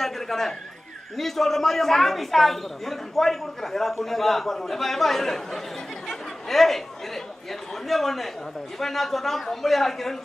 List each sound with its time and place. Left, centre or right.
0.0 s a sound: centre
1.1 s a woman's voice: centre
6.0 s chatter: centre
7.9 s a woman's voice: centre